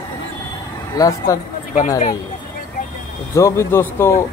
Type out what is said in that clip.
Last तक बना रहिए। जो भी दोस्तों।